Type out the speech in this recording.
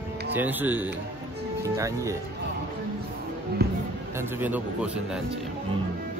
今天是平安夜，但这边都不过圣诞节。